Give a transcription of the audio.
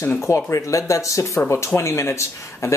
And incorporate. Let that sit for about 20 minutes, and then